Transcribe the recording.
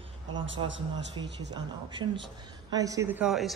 alongside some nice features and options. How you see the car is